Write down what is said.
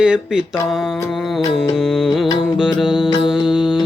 Pitambar.